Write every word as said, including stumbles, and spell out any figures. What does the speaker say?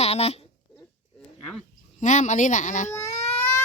นะ งามอะไรน่ะนะ.